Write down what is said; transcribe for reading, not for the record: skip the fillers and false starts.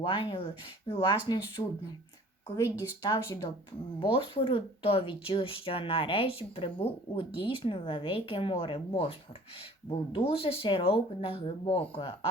Власним судном. Коли дістався до Босфору, то відчув, що нарешті прибув у дійсно велике море. Босфор був дуже широкий та глибокий.